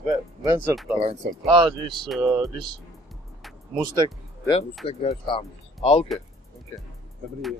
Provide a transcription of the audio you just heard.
Wenzelplatz. Wenzelplatz. Ah, this Můstek there? Můstek der tam. Ah, okay. Dobrý.